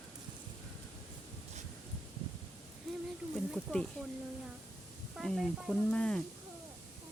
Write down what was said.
ให้แม่ดู เป็นกุฏิ คนเลยอ่ะ เออคุ้นมาก